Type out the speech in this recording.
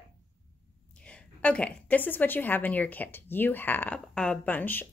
Okay, this is what you have in your kit. You have a bunch